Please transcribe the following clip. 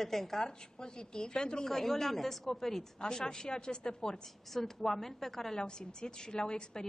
Te încarci pozitiv. Pentru că eu le-am descoperit. Așa și aceste porți. Sunt oameni pe care le-au simțit și le-au experimentat.